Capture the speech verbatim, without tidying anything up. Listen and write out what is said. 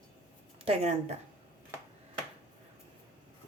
తగినంత.